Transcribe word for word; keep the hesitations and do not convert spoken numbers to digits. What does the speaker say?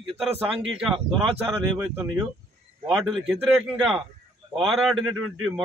ఇతర సాంఘిక దురాచారాలు ఏవైతున్నాయో వాటికి వ్యతిరేకంగా పోరాడినటువంటి.